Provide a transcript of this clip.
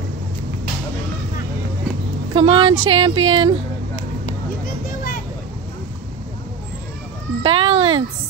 Come on, champion. You can do it. Balance.